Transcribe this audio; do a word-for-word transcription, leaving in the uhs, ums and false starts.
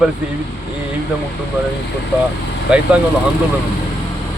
పరిస్థితి ఏ వి- ఏ విధంగా ఉంటుందో అనేది కొంత రైతాంగంలో ఆందోళన ఉంది.